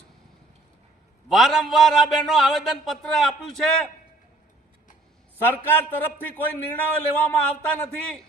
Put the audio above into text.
વારંવાર આ બહેનો આવેદન પત્ર આપ્યું છે, સરકાર તરફથી કોઈ નિર્ણયો લેવામાં આવતા નથી.